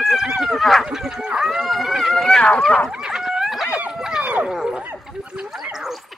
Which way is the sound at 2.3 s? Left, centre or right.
Left.